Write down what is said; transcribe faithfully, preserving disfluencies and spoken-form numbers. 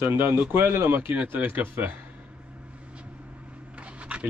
Sta andando quella, la macchinetta del caffè. E